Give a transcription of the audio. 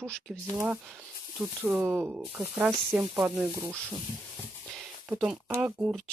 Грушки взяла тут как раз всем по одной груше. Потом огурчики.